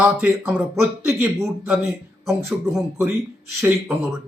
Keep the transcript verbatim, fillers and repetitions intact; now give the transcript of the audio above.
যাতে আমরা প্রত্যেকে ভোটদানে অংশগ্রহণ করি, সেই অনুরোধ।